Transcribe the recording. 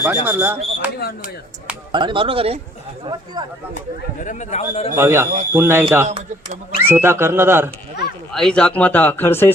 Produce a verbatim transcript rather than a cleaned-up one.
पाणी मारला, पाणी मारू नका रे. पाहूया पुन्हा एकदा स्वतः कर्णधार आई जाकमाता खडसे.